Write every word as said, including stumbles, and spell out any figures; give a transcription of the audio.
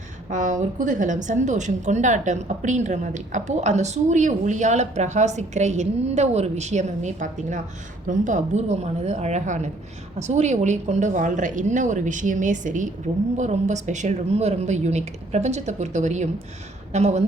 ஒரு குதூகலம், சந்தோஷம், கொண்டாட்டம் அப்படின்ற மாதிரி. அப்போது அந்த சூரிய ஒளியால் பிரகாசிக்கிற எந்த ஒரு விஷயமுமே பார்த்திங்கன்னா ரொம்ப அபூர்வமானது, அழகானது. சூரிய ஒளி கொண்டு வாழ்கிற என்ன ஒரு விஷயமே சரி, ரொம்ப ரொம்ப ஸ்பெஷல், ரொம்ப ரொம்ப யூனிக். பிரபஞ்சத்தை பொறுத்த வரையும் நம்ம வந்து.